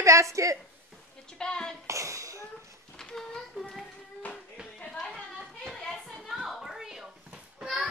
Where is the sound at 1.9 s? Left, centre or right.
Right.